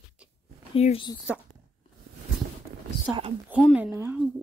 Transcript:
Here's that woman, and